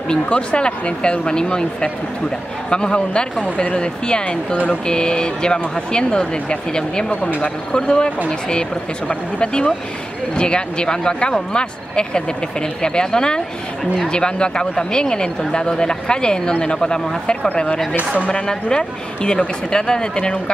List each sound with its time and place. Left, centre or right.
0.1 s speech: left
18.3 s speech: left